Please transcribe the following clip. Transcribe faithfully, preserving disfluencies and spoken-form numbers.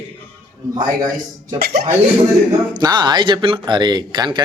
Hi guys, చెప్పు hi. నా hi చెప్పిన. అరే కానీ.